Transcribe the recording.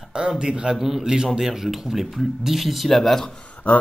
Un des dragons légendaires, je trouve, les plus difficiles à battre.